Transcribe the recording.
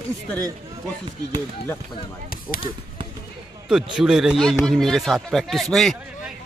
इस तरह कोशिश कीजिए लेफ्ट पंच मारिए। ओके, तो जुड़े रहिए यूं ही मेरे साथ प्रैक्टिस में।